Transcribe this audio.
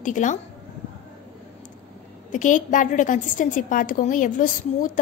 ஊற்றிக்கலாம். இந்த cake பேட்டரோட consistency பார்த்துக்கோங்க, எவ்வளோ ஸ்மூத்தாக.